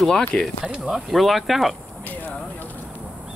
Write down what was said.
Lock it. I didn't lock it. We're locked out. Let me open the door.